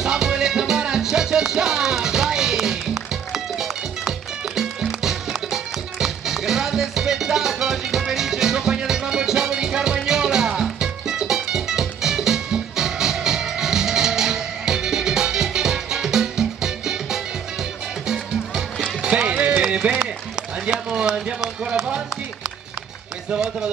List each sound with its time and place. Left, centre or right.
0.0 s music: centre
20.6 s run: centre
23.3 s speech: centre